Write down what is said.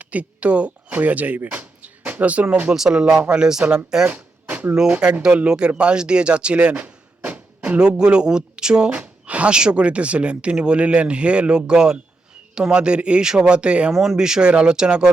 তিক্ত হইয়া যাইবে। রসুল মকবুল সাল্লাল্লাহু আলাইহি সাল্লাম একদল লোকের পাশ দিয়ে যাচ্ছিলেন। লোকগুলো উচ্চ হাস্য করিতেছিলেন। তিনি বলিলেন, হে লোকগণ, তোমাদের এই সভাতে এমন বিষয়ের আলোচনা করো।